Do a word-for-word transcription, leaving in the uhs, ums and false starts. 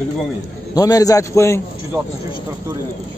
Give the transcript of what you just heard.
Bo'lmaydi. Nomeringizni aytib qo'ying. uch yuz oltmish uch qirq to'rt ellik uch.